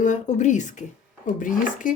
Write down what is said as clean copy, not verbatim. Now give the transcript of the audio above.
Обрізки. Обрізки.